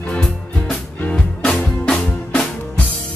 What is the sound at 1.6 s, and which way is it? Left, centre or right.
Music, centre.